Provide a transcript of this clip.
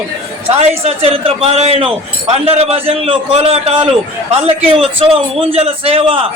సాయి సచ్చరిత్ర పారాయణం, పండర భజనలు, కోలాటాలు, పల్లకి ఉత్సవం, ఊంజల సేవ.